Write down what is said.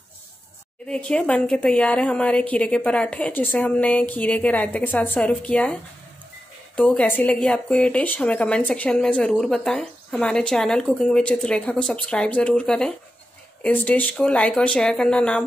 ये देखिए बन के तैयार है हमारे खीरे के पराठे, जिसे हमने खीरे के रायते के साथ सर्व किया है। तो कैसी लगी आपको ये डिश हमें कमेंट सेक्शन में ज़रूर बताएं। हमारे channel cooking with Chitrarekha को सब्सक्राइब ज़रूर करें। इस डिश को लाइक और शेयर करना ना।